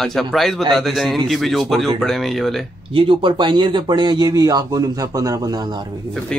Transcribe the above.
अच्छा, प्राइस बताते जाएं इनकी भी, जो ऊपर जो पड़े हुए ये वाले। ये जो ऊपर पायनियर के पड़े हैं ये भी आपको 15-15 हजार में।